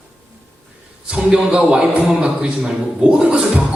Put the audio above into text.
성경과 와이프만 바꾸지 말고 모든 것을 바꿔.